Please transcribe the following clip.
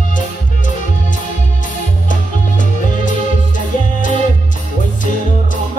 Me dijiste ayer, o Isidro.